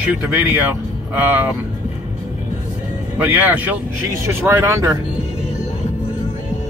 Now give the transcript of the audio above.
Shoot the video. But yeah, she's just right under.